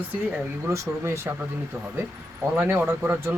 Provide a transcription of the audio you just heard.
এগুলো শোরুমে এসে আপনাদের নিতে হবে। অনলাইনে অর্ডার করার জন্য।